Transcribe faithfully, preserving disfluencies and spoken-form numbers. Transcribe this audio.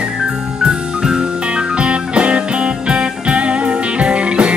(no speech)